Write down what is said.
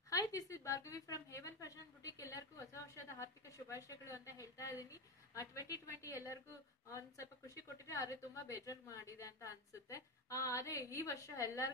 Hi, this is Bhargavi from Heaven Fashion Boutique. ಎಲ್ಲರಿಗೂ ಹೊಸ ವರ್ಷದ ಹಾರ್ದಿಕ ಶುಭಾಶಯಗಳು ಅಂತ ಹೇಳ್ತಾ ಇದ್ದೀನಿ. 2020 ಎಲ್ಲರಿಗೂ ಒಂದು ಸ್ವಲ್ಪ ಖುಷಿ ಕೊಟ್ಟಿದೆ, ಆದರೆ ತುಂಬ ಬೇಜಾರು ಮಾಡಿದೆ ಅಂತ ಅನಿಸುತ್ತೆ. ಅದೇ ಈ ವರ್ಷ ಎಲ್ಲರಿಗೂ.